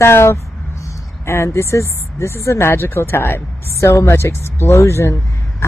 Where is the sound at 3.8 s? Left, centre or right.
Left.